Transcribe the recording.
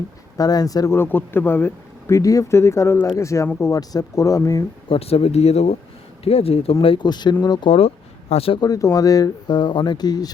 তারা অ্যান্সারগুলো করতে পারবে। পিডিএফ যদি কারোর লাগে, সে আমাকে হোয়াটসঅ্যাপ করো, আমি হোয়াটসঅ্যাপে দিয়ে দেবো, ঠিক আছে? তোমরা এই কোশ্চেনগুলো করো, আশা করি তোমাদের অনেকেই।